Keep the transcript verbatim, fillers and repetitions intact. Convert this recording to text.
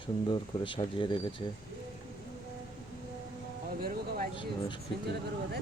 সুন্দর করে সাজিয়ে রেখেছে। সাংস্কৃতিক।